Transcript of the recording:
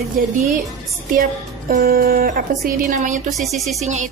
Jadi setiap apa sih ini namanya tuh, sisi-sisinya.